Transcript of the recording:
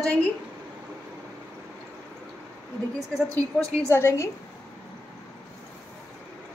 जाएंगी। ये देखिए इसके साथ 3/4 स्लीव्स आ जाएंगी।